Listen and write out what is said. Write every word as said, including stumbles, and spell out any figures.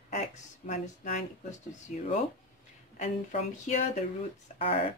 X minus nine equals to zero. And from here the roots are